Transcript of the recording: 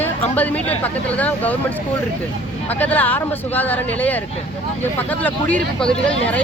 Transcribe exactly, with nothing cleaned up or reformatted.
ஐம்பது மீட்டர் பக்கத்தில் தான் கவர்மெண்ட் ஸ்கூல் இருக்குது. பக்கத்தில் ஆரம்ப சுகாதார நிலையம் இருக்குது. இங்கே பக்கத்தில் குடியிருப்பு பகுதிகள் நிறைய.